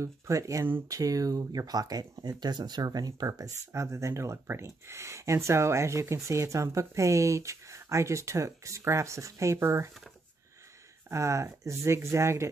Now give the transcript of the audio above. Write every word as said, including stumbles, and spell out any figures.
Put into your pocket. It doesn't serve any purpose other than to look pretty. And so, as you can see, it's on book page. I just took scraps of paper, uh, zigzagged it.